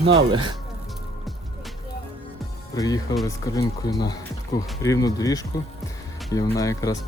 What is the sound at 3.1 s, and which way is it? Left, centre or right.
Speech, centre.